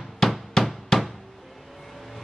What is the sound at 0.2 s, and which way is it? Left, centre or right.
Hammer, centre.